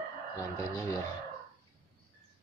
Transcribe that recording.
Lantainya biar.